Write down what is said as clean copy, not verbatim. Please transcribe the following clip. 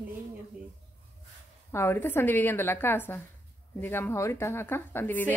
Niños y... Ahorita están dividiendo la casa. Digamos, ahorita acá están dividiendo.